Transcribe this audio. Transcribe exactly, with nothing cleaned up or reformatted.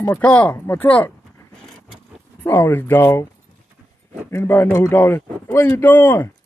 My car, my truck. What's wrong with this dog? Anybody know who dog is? What are you doing?